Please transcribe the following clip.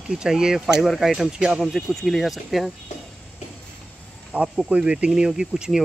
की चाहिए, फाइबर का आइटम चाहिए, आप हमसे कुछ भी ले जा सकते हैं। आपको कोई वेटिंग नहीं होगी, कुछ नहीं होगी।